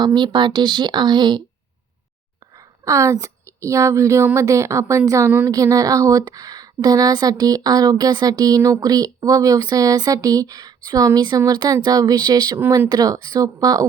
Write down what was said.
मी पाठीशी आहे. आज या व्हिडिओमध्ये आपण जाणून घेणार आहोत धनासाठी, आरोग्यासाठी, नोकरी व व्यवसायासाठी स्वामी समर्थांचा विशेष मंत्र, सोपा.